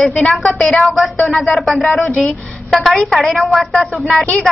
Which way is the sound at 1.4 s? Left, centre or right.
Centre.